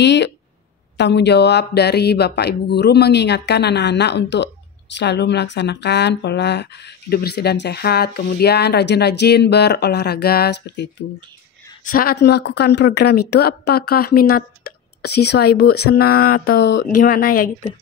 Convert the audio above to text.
Tanggung jawab dari Bapak Ibu guru mengingatkan anak-anak untuk selalu melaksanakan pola hidup bersih dan sehat, kemudian rajin-rajin berolahraga seperti itu. Saat melakukan program itu, apakah minat siswa Ibu senang atau gimana ya gitu?